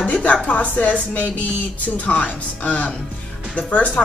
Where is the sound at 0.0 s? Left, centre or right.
Left.